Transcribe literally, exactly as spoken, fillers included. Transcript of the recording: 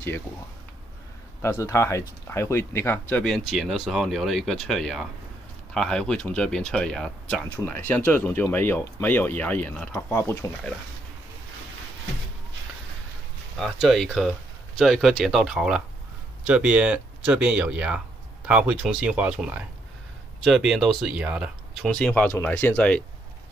结果，但是它还还会，你看这边剪的时候留了一个侧芽，它还会从这边侧芽长出来。像这种就没有没有芽眼了，它发不出来了。啊，这一颗这一颗剪到头了，这边这边有芽，它会重新发出来。这边都是芽的，重新发出来。现在。